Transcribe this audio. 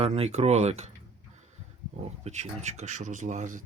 Гарний кролик. Ох, печіночка що розлазить.